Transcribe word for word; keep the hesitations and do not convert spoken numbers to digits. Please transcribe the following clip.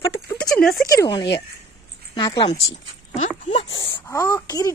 பட்டு பிடிச்சி நசுக்கிடுவோம் உன்னைய. நாக்கலாம் மச்சி. ஆ, அம்மா, ஆ கீறி.